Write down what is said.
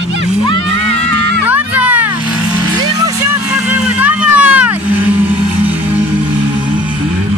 Dobrze! Drzwi mu się otworzyły, dawaj!